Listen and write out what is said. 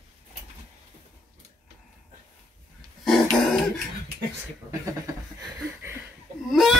No!